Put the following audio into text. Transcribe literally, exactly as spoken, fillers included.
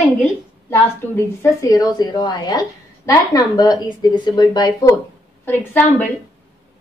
എങ്കിൽ last two digits zero zero ആയാൽ that number is divisible by four. For example.